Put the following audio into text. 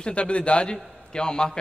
Sustentabilidade, que é uma marca.